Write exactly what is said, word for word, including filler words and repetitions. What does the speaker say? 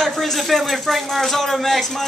Hi friends and family of Frank Myers Automax. My